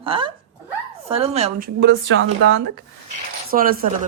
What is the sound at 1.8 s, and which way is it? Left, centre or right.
Speech, right.